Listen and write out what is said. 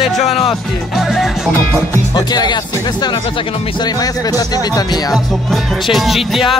Jovanotti. Ok ragazzi, questa è una cosa che non mi sarei mai aspettato in vita mia. C'è GTA.